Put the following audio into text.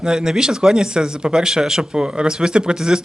Найбільша складність це, по-перше, щоб розповісти протезисту.